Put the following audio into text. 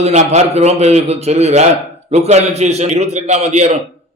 நாம் பார்க்கிறோம். சொல்கிறார் லூக்கா 22ஆம் அதிகாரம்.